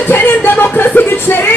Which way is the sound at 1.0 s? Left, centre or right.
Left.